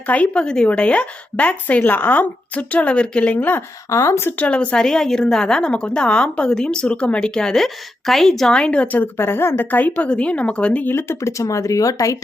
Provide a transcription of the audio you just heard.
கைப்பகுதியுடைய back சைடில் ஆம் சுற்றளவு இருக்கு இல்லைங்களா, ஆம் சுற்றளவு சரியாக இருந்தால் தான் நமக்கு வந்து ஆம் பகுதியும் சுருக்கம் அடிக்காது. கை ஜாயிண்ட் வச்சதுக்கு பிறகு அந்த கைப்பகுதியும் நமக்கு வந்து இழுத்து பிடிச்ச மாதிரியோ டைட்.